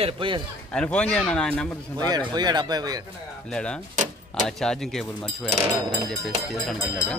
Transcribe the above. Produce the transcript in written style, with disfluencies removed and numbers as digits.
పోయారు. ఆయన ఫోన్ చేయను, ఆయన నెంబర్ పోయాడు అబ్బాయి పోయాడు. వెళ్ళాడా? ఆ ఛార్జింగ్ కేబుల్ మర్చిపోయాడు, అందుకని చెప్పేసి తీసడానికి వెళ్ళాడు.